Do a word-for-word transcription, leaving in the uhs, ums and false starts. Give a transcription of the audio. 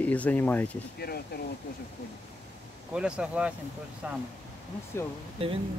И занимаетесь. Первого, второго тоже входит. Коля согласен, то же самое. Ну все. Він.